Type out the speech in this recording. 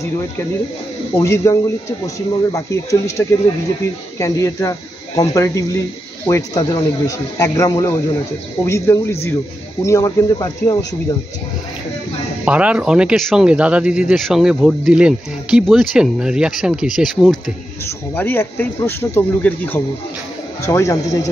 Zero weight candidate. Abhijit গাঙ্গুলির চেয়ে পশ্চিমবঙ্গের বাকি 41টা কেন্দ্রে বিজেপির ক্যান্ডিডেটরা কম্পারেটিভলি ওয়েট তাদের অনেক বেশি, 1 গ্রাম হলে ওজন আছে। অভিজিৎ গাঙ্গুলি জিরো, উনি আমার কেন্দ্রে প্রার্থী হয়ে আমার সুবিধা হচ্ছে। পাড়ার অনেকের সঙ্গে, দাদা দিদিদের সঙ্গে ভোট দিলেন, কি বলছেন, রিয়াকশন কি শেষ মুহূর্তে? সবারই একটাই প্রশ্ন, তমলুকের কি খবর, সবাই জানতে চাইছে।